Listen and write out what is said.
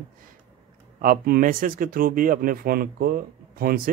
आप मैसेज के थ्रू भी अपने फ़ोन से।